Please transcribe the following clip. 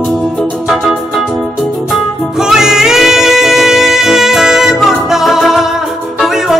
Kuyibona.